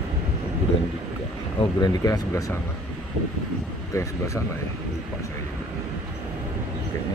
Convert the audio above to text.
Grandika. Oh, Grandika yang sebelah sana. Itu yang sebelah sana ya, lupa saya. Kayaknya.